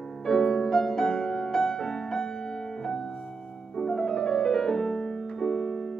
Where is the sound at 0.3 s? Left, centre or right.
Centre.